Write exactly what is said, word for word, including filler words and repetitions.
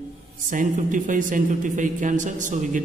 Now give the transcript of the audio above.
Sin fifty-five, sin fifty-five cancel, so we get.